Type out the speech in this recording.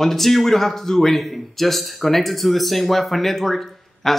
On the TV, we don't have to do anything. Just connect it to the same Wi-Fi network.